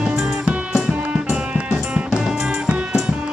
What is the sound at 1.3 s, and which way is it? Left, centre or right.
Music, centre.